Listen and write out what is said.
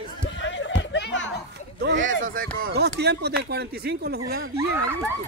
Eso, seco. Dos tiempos de 45 los jugaba bien a gusto.